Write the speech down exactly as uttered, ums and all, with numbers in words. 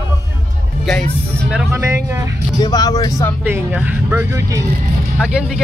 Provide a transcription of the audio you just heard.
Guys, meron kaming uh, devour something, Burger King. Again, di.